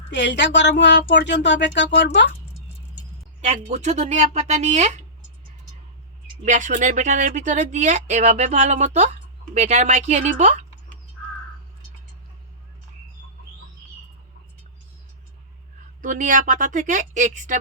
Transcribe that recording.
তেলটা গরম হওয়া পর্যন্ত অপেক্ষা করব। এক গুচ্ছ ধনিয়া পাতা নিয়ে বেসনের বেটারের ভিতরে দিয়ে এভাবে ভালো মতো বেটার মাখিয়ে নিব। ধনিয়া পাতা থেকে এক্সট্রা।